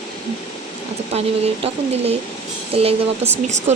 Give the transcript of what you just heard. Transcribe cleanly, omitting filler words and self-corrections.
आता पाणी वगैरे टाकून दिलं आहे, त्याला एकदा वापस मिक्स करून.